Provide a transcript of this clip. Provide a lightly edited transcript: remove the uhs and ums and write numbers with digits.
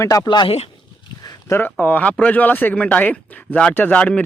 आपला आहे. तर हा प्रजवाला सेगमेंट आहे, जाडच्या जाड मिरची.